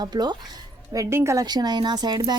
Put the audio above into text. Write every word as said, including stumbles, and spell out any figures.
షాప్లో wedding collection అయినా, side bag.